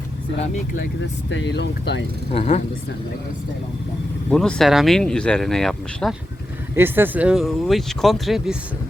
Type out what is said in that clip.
Ceramic like this stay long time. You understand? Like this stay long time. Bunu seramiğin üzerine yapmışlar. Is this which country this?